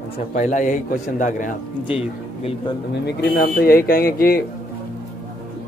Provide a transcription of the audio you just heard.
अच्छा, पहला यही क्वेश्चन दाग रहे हैं आप। जी बिल्कुल। तो मिमिक्री में हम तो यही कहेंगे कि।